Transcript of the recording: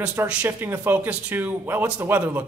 To start shifting the focus to, well, what's the weather look